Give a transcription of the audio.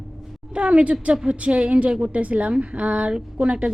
তো আমি চুপচাপ হচ্ছে এনজয় করতেছিলাম। আর কোন একটা।